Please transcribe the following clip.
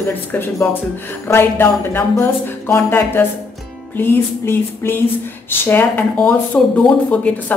The description box, write down the numbers, contact us. Please, please, please share, and also don't forget to